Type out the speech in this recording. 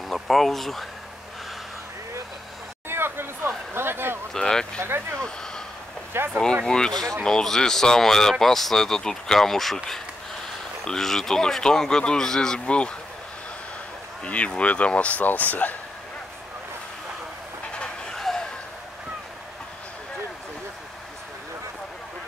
На паузу. Так. Пробует. Но вот здесь самое опасное, это тут камушек. Лежит он и в том году здесь был, и в этом остался.